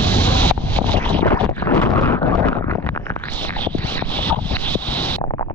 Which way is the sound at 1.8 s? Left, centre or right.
Centre.